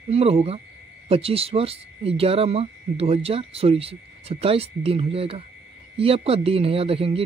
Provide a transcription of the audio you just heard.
उम्र होगा 25 वर्ष 11 माह 27 दिन हो जाएगा। ये आपका दिन है, याद रखेंगे।